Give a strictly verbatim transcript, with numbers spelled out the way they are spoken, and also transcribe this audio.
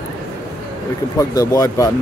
We can plug the wide button.